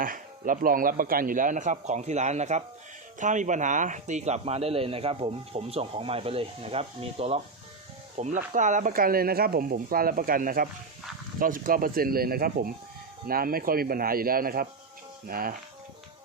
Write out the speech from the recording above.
รับรองรับประกันอยู่แล้วนะครับ ของที่ร้านนะครับ ถ้ามีปัญหาตีกลับมาได้เลยนะครับ ผมส่งของใหม่ไปเลยนะครับ มีตัวล็อก ผมกล้ารับประกันเลยนะครับ ผมกล้ารับประกันนะครับ 99%เลยนะครับ ผมนะไม่ค่อยมีปัญหาอยู่แล้วนะครับนะ